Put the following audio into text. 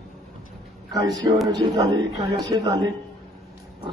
काही शिवनियोजित झाली, काही अशी झाली.